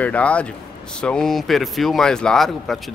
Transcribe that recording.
Verdade, são um perfil mais largo para te